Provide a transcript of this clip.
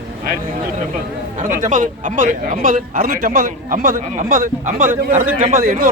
650, 50, 50, 650, 50, 50, 50, 650, 700.